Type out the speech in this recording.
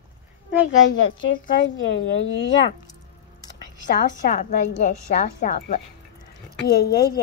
那个眼睛跟爷爷一样，小小的也小小的，爷爷。